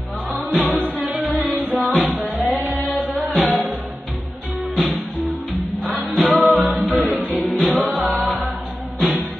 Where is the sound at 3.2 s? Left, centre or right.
Centre.